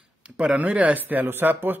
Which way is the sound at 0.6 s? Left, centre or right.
Right.